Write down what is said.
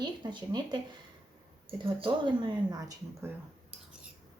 Їх начинити підготовленою начинкою.